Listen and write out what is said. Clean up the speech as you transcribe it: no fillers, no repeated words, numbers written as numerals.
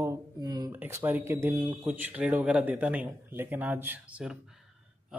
Expiry के दिन कुछ ट्रेड वगैरह देता नहीं हूँ, लेकिन आज सिर्फ।